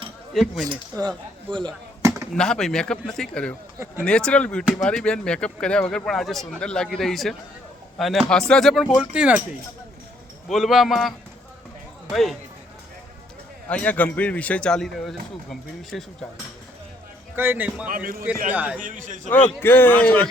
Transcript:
એક મિનિટ. હા, બોલો. ના ભાઈ, મેકઅપ નથી કર્યો, નેચરલ બ્યુટી. મારી બેન મેકઅપ કર્યા વગર પણ આજે સુંદર લાગી રહી છે અને હસે છે પણ બોલતી નથી. બોલવામાં ભાઈ, અહીંયા ગંભીર વિષય ચાલી રહ્યો છે. શું ગંભીર વિષય શું ચાલી રહ્યો છે? કઈ નહીં, કેટલા? ઓકે.